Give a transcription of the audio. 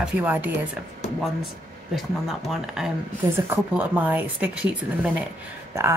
A few ideas of ones written on that one. There's a couple of my sticker sheets at the minute that